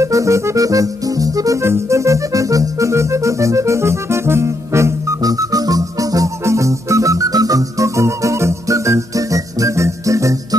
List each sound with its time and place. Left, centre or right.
0.0 s music: right
5.2 s music: right